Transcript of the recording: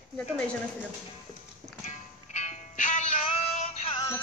Já tomei já, minha filha.